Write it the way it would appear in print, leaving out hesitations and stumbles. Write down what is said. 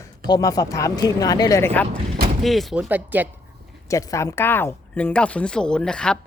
โทรมาสอบถามทีมงานได้เลยนะครับ ที่ 087 739 1900 นะครับ